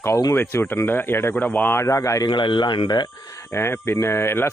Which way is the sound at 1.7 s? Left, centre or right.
Left.